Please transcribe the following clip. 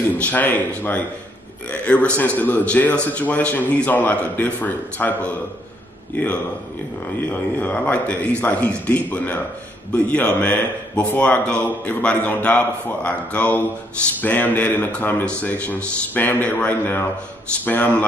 Didn't change. Like, ever since the little jail situation, he's on like a different type of, yeah. I like that. He's like, he's deeper now. But yeah, man, before I go, everybody gonna die before I go. Spam that in the comment section. Spam that right now. Spam.